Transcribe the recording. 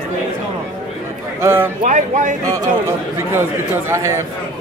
What's going on? Why are they telling Because I have.